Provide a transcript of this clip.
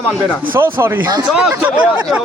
মানবে না। So sorry.